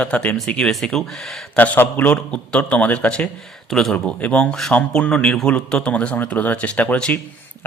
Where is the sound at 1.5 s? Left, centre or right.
Left.